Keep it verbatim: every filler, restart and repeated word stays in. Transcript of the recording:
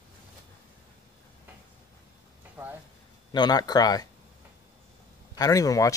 Cry? No, not cry. I don't even watch.